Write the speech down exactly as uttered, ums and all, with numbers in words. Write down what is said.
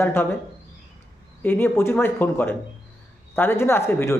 হবে, এই নিয়ে প্রচুর মানুষ ফোন করেন, তাদের জন্য আজকের ভিডিও।